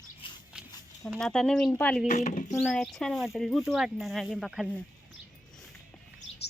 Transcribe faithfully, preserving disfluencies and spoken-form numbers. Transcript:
पण आता नवीन पालवी येईल, उन्हाळ्यात छान वाटेल, उठू वाटणार आहे लिंबाखालनं.